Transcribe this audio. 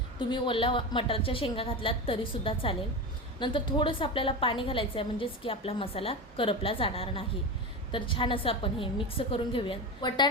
तुम्ही ओला मटारच्या शेंगा घातलात तरीसुद्धा चालेल. नंतर थोडंसं आपल्याला पाणी घालायचं आहे, म्हणजेच की आपला मसाला करपला जाणार नाही. तर छान असं आपण हे मिक्स करून घेऊया. वाटाणे.